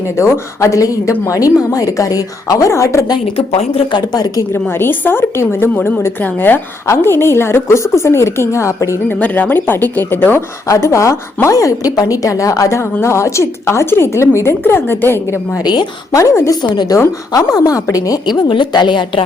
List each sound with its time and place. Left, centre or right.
0.2 s a woman's voice: left
3.9 s a woman's voice: left
4.7 s a woman's voice: left
9.0 s speech: left
10.7 s a woman's voice: left
15.6 s a woman's voice: left
16.1 s a woman's voice: left
16.5 s a woman's voice: left
17.3 s a woman's voice: left